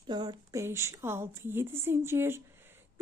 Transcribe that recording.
4, 5, 6, 7 zincir.